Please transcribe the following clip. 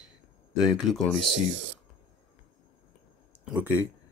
Then you click on receive. Okay.